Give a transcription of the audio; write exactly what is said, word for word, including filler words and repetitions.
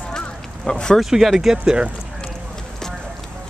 But first we got to get there.